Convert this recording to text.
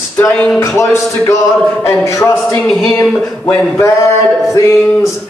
Staying close to God and trusting Him when bad things